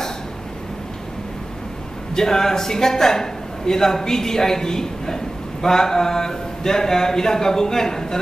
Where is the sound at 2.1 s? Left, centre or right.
Centre.